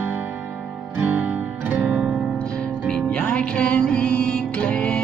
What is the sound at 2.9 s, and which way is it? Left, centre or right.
Music, centre.